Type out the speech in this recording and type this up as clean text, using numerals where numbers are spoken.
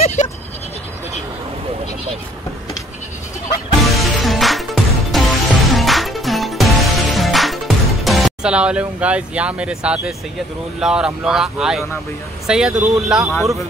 अस्सलाम वालेकुम गाइस, यहाँ मेरे साथ है सैयद रूहुल्लाह और हम लोग आए सैयद रूहुल्लाह उर्फ।